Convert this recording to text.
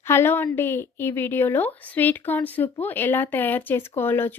Hello అండి, ఈ వీడియోలో స్వీట్ కార్న్ సూపు ఎలా తయారు చేసుకోవాలో.